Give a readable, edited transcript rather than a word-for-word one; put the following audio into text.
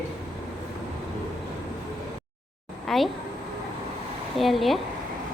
Ahí. Y el.